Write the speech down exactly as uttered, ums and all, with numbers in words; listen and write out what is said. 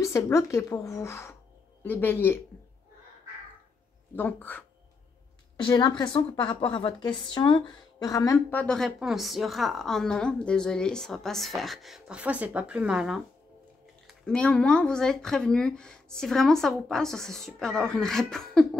C'est bloqué pour vous, les béliers. Donc, j'ai l'impression que par rapport à votre question, il n'y aura même pas de réponse. Il y aura un non, désolé, ça va pas se faire. Parfois, c'est pas plus mal, hein. Mais au moins, vous êtes prévenus. Si vraiment ça vous parle, ça serait super d'avoir une réponse.